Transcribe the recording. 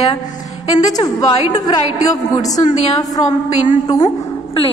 ایہدے چ wide variety of goods ہوندیاں، from pin to plain.